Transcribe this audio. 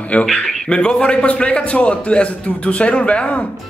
Jo. Men hvorfor er du ikke på splækkontoret? Du sagde, du ville være her.